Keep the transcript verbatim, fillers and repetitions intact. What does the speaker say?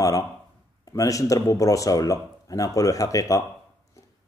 ماناش نضربوا بروسا ولا حنا نقولوا حقيقة.